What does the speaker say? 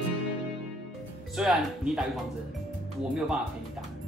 虽然你打预防针，我没有办法陪你打。